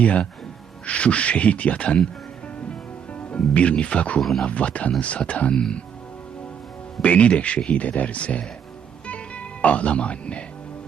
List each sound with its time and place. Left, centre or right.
0.0 s speech: left
2.6 s music: left
4.2 s speech: centre
4.4 s speech: left
7.0 s speech: left
9.0 s music: left